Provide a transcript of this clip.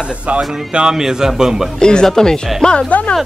Sala que não tem uma mesa bamba. Exatamente. É. Mas dá nada.